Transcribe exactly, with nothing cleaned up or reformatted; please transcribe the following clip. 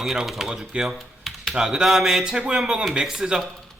영이라고 적어줄게요. 자, 그 다음에 최고 연봉은 max죠.